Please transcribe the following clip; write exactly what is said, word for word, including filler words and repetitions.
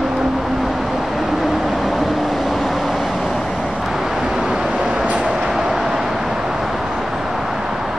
(no speech)